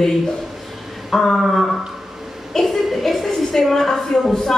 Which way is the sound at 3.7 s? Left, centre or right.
Centre.